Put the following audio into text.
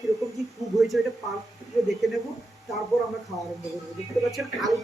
কীরকম কি কুক হয়েছে এটা পারফেক্টলি দেখে নেব, তারপর আমরা খাওয়া আরম্ভ করবো। দেখতে পাচ্ছেন আলু।